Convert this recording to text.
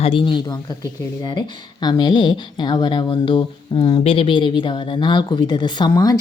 15 ಅಂಕಕ್ಕೆ ಕೇಳಿದ್ದಾರೆ. ಆಮೇಲೆ ಅವರ ಒಂದು ಬೇರೆ ಬೇರೆ ವಿಧವಾದ ನಾಲ್ಕು ವಿಧದ ಸಮಾಜ.